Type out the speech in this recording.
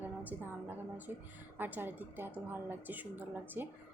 লাগানো আছে, ধান লাগানো আছে। আর চারিদিকটা এত ভালো লাগছে, সুন্দর লাগছে।